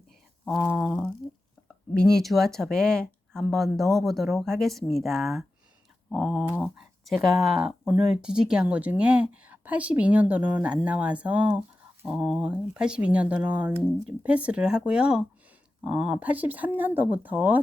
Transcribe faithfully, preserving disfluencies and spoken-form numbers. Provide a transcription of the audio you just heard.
어, 미니 주화첩에 한번 넣어 보도록 하겠습니다. 어, 제가 오늘 뒤집기 한 거 중에 팔십이 년도는 안 나와서 어, 팔십이 년도는 패스를 하고요. 어, 팔십삼 년도부터.